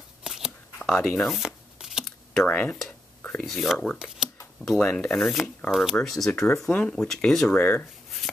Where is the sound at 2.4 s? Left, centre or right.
Left.